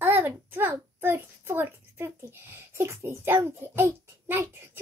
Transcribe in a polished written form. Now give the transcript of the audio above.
11, 12, 13, 14, 15, 16, 17, 18, 19,